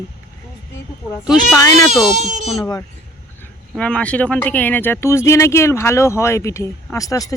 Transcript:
তুষ পায় না তো কোনোবার। এবার মাসির ওখান থেকে এনে যা, তুষ দিয়ে নাকি ভালো হয় পিঠে, আস্তে আস্তে।